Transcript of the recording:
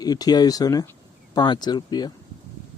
2805 રૂપિયા.